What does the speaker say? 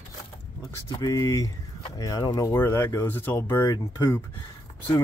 Looks to be, yeah, I don't know where that goes. It's all buried in poop.